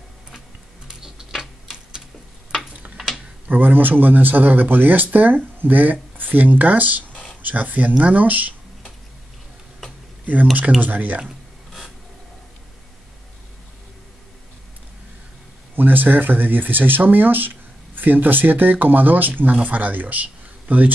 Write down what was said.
Probaremos un condensador de poliéster de 100K, o sea 100 nanos, y vemos qué nos daría. Un SR de 16 ohmios, 107,2 nanofaradios. Lo dicho.